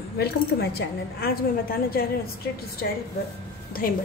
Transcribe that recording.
Welcome to my channel. आज मैं बताने जा रही हूँ स्ट्रीट स्टाइल दही।